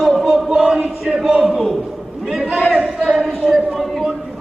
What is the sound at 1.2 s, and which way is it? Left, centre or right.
Speech, centre.